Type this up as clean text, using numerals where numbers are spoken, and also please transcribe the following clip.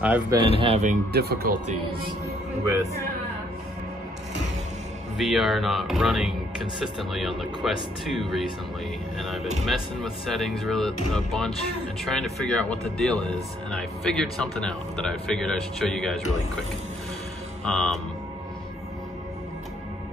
I've been having difficulties with VR not running consistently on the Quest 2 recently, and I've been messing with settings really a bunch and trying to figure out what the deal is, and I figured something out that I figured I should show you guys really quick.